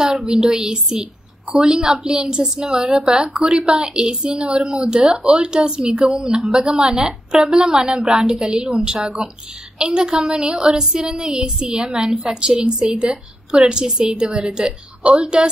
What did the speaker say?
Window AC. Cooling அப்ளையன்சஸ்னு வர்றப்ப குறிப்பாக ஏசின்னு வரும்போது வோல்டாஸ் மிகவும் நம்பகமான பிரபலமான பிராண்டுகளில் ஒன்றாகும். இந்த கம்பெனி ஒரு சிறந்த ஏசியை மேனுஃபேக்சரிங் செய்து புரட்சி செய்து வருது. வோல்டாஸ்.